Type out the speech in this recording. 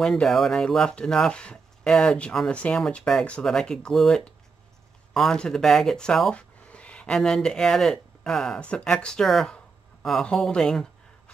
Window, and I left enough edge on the sandwich bag so that I could glue it onto the bag itself. And then to add it some extra holding.